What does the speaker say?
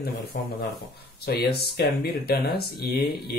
இந்த மாதிரி ஃபார்மில் தான் இருக்கும். So S can be written as A.